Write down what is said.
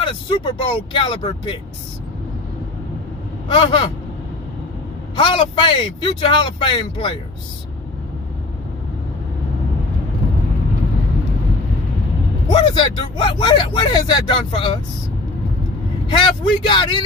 Of Super Bowl caliber picks. Uh-huh. Hall of Fame, future Hall of Fame players. What does that do? What has that done for us? Have we got any?